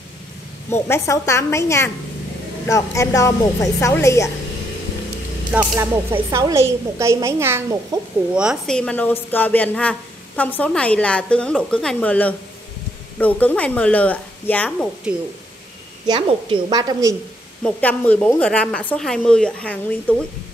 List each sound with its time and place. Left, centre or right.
0.7 s a woman's voice: centre
5.5 s speech: centre
16.1 s a woman's voice: right
17.6 s speech: centre